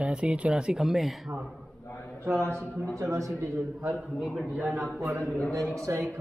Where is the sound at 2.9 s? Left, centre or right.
Right.